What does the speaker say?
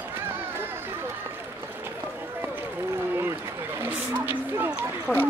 ほら。